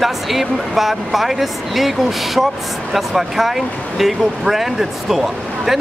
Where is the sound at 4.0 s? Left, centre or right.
Centre.